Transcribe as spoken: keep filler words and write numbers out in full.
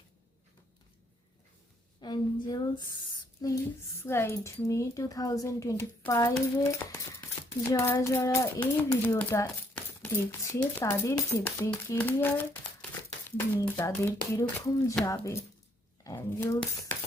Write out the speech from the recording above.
Angels, please guide me. Two thousand twenty ফাইভে যারা যারা এই ভিডিওটা দেখছে, তাদের ক্ষেত্রে কেরিয়ার নিয়ে তাদের কীরকম যাবে? অ্যাঞ্জেলস।